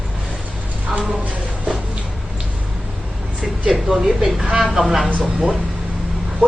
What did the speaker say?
เอาลงเลย 17 ตัวนี้เป็นค่ากำลังสมมุติ